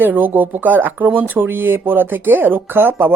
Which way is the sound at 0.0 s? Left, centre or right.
Right.